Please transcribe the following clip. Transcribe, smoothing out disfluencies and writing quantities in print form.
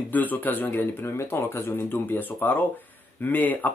Deux occasions قال première mi-temps, l'occasion Doumbia Soukaro, mais.